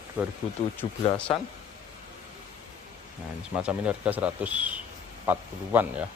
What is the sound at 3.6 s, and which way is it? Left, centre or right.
Speech, centre.